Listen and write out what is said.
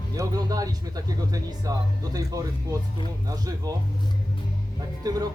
Nie oglądaliśmy takiego tenisa do tej pory w Płocku na żywo. Tak w tym roku.